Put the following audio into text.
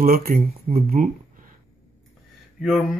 Looking the blue. Your